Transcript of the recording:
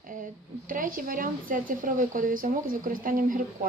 Третій варіант — це цифровий кодовий замок з використанням геркона.